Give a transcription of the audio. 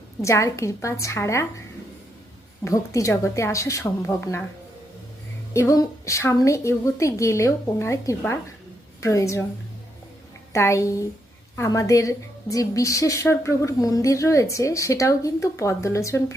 যার কৃপা ছাড়া ভক্তি জগতে আসা সম্ভব না এবং সামনে এগোতে গেলেও ওনার কৃপা প্রয়োজন। তাই আমাদের যে বিশ্বেশ্বর প্রভুর মন্দির রয়েছে সেটাও কিন্তু পদ্মলোচন।